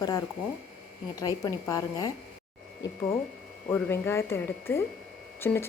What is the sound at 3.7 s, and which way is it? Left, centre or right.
A woman's voice, centre.